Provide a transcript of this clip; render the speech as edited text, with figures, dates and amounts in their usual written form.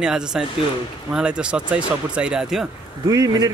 आज सायद त्यो उहाँलाई त सच्चाइ सपोर्ट चाहिरहेको थियो। 2 मिनट।